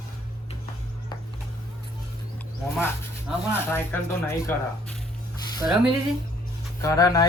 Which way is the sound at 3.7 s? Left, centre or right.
Centre.